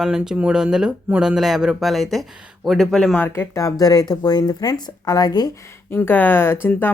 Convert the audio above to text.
నుంచి 300, 350 రూపాయలు అయితే వడ్డిపల్లి మార్కెట్ టాప్ ధర అయితే పోయింది ఫ్రెండ్స్. అలాగే ఇంకా.